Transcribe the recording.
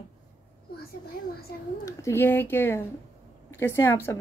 वहाँ से भाई, वहाँ से। तो ये है कि कैसे हैं आप सब?